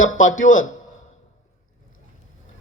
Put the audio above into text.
पाठीवर.